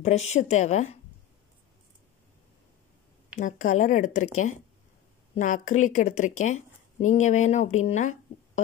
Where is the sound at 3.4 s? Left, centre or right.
Left.